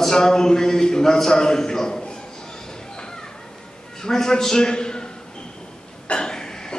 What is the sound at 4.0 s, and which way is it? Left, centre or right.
A man's voice, centre.